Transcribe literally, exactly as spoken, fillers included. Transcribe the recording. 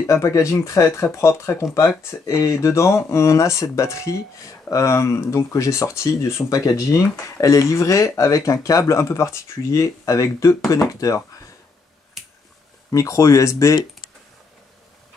Un packaging très très propre, très compact, et dedans on a cette batterie euh, donc que j'ai sortie de son packaging. Elle est livrée avec un câble un peu particulier avec deux connecteurs micro U S B.